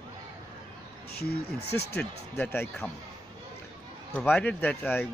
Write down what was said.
She insisted that I come, provided that I